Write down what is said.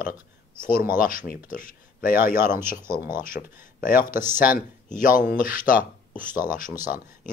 Formalaşmayıbdır və ya yarımçıq formalaşıb və yaxud da sən yanlışda ustalaşmısan.